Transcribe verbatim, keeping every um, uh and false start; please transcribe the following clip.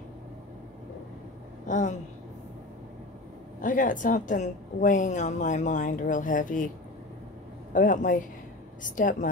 Um, I got something weighing on my mind real heavy about my stepmother.